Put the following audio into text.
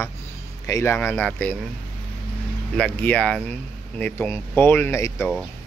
Kailangan natin lagyan nitong pole na ito.